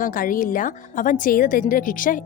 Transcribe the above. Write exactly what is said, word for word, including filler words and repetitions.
കഴിയില്ല. അവൻ ചെയ്ത തെറ്റിന്റെ ശിക്ഷ.